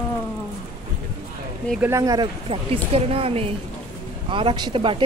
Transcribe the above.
මේගොල්ලන් අර ප්‍රැක්ටිස් කරනවා මේ ආරක්ෂිත බටේ.